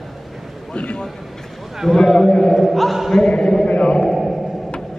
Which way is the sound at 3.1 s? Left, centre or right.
Left.